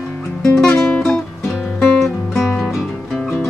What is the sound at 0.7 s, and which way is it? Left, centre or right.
Music, left.